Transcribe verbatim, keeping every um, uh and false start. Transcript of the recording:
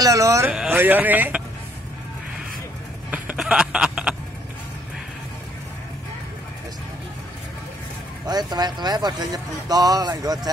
Lho, Lur, boyone. Wis. Pokoke tuwek-tuwek padha nyebuto lek nggo.